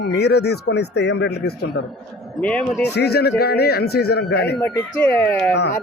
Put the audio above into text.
మీరే తీసుకొని ఇస్తే ఏం రేట్లకి ఇస్తుంటారు? మేము సీజన్కి కానీ అన్ సీజన్కి కానీ? పట్టించి.